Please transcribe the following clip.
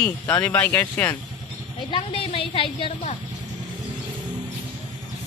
Tony Bikers yan. Wait lang, day. May sidecar pa.